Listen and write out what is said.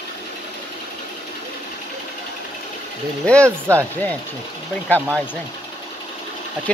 Beleza, gente? Vou brincar mais, hein?